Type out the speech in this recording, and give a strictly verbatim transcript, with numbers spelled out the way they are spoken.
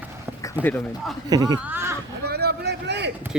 카메라맨.